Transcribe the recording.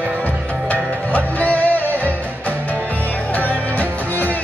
Honey, even if you.